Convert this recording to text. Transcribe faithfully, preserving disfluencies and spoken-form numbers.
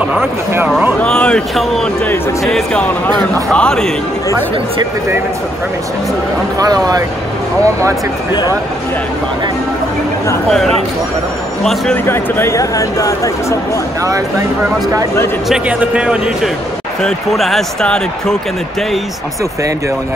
I reckon the power on. No, come on, D's. The pair's going home partying. I even tipped the Demons for premierships. I'm kind of like, I want my tip to be yeah, right. Yeah. But, no, fair enough. Well, it's really great to meet you, and uh, thanks for stopping by. No worries, thank you very much, Kate. Legend. Check out the pair on YouTube. Third quarter has started, Cook and the D's. I'm still fangirling.